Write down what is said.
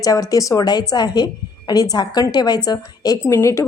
त्याच्यावरती सोडायचं आहे आणि झाकण ठेवायचं. 1 मिनिट.